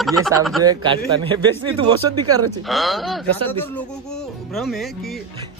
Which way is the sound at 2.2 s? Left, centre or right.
Right.